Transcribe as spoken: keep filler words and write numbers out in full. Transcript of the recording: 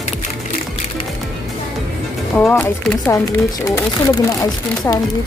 Oh, ice cream sandwich. Oo, uso lagi ng ice cream sandwich.